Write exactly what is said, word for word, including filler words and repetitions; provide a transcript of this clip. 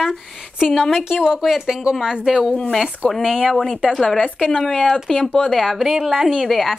Si no me equivoco, ya tengo más de un mes con ella, bonitas. La verdad es que no me había dado tiempo de abrirla ni de